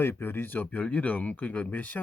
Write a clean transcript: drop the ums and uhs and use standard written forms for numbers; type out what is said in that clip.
별이죠. 별 이름. 그러니까 메시아.